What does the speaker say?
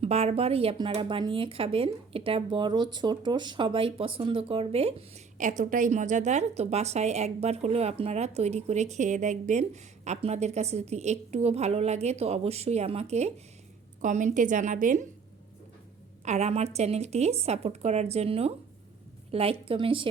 বারবারই আপনারা বানিয়ে খাবেন। এটা বড় ছোট সবাই পছন্দ করবে, এতটাই মজাদার। তো বাসায় একবার হলেও আপনারা তৈরি করে খেয়ে দেখবেন। আপনাদের কাছে যদি একটুও ভালো লাগে তো অবশ্যই আমাকে কমেন্টে জানাবেন। আর আমার চ্যানেলটি সাপোর্ট করার জন্য লাইক, কমেন্ট,